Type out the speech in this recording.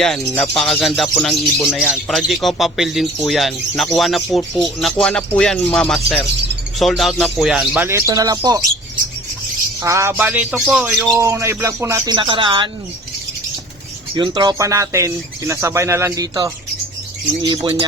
Yan, napakaganda po ng ibon na yan. Project ko papel din po yan. Nakuha na po yan, mga master. Sold out na po yan. Bali ito na lang po. Bali ito po yung na-vlog po natin nakaraan. Yung tropa natin, pinasabay na lang dito yung ibon niya.